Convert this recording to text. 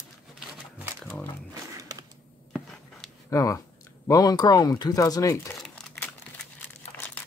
Oh, well. Bowman Chrome 2008.